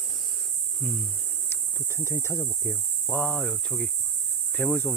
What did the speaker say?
또 천천히 찾아볼게요. 와, 저기 대물송.